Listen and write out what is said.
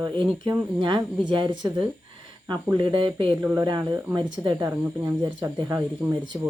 എനിക്കും ഞാൻ വിചാരിച്ചത് ആ പുള്ളിയുടെ പേരിലുള്ള ഒരാൾ മരിച്ചതായിട്ട് അറിഞ്ഞപ്പോൾ ഞാൻ വിചാരിച്ചു അദ്ദേഹമായിരിക്കും മരിച്ചു.